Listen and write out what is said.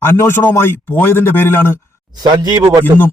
അന്വേഷണവുമായി പോയതിന്റെ പേരിലാണ് സഞ്ജീവ് ഭട്ടും ഇന്നും.